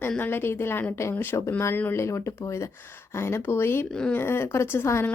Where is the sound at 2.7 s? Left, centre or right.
Left.